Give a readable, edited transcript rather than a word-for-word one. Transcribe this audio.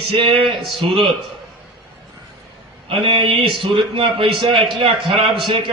છે સુરત, અને એ સુરતના પૈસા એટલા ખરાબ છે કે.